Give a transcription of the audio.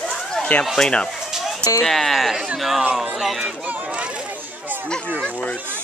Camp cleanup. Dad, no, Liam. Speaking of which.